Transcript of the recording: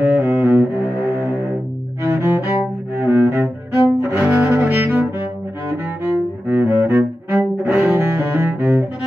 (no speech)